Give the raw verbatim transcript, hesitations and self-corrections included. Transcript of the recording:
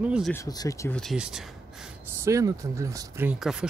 Ну, вот здесь вот всякие вот есть сцены там для выступлений, кафе.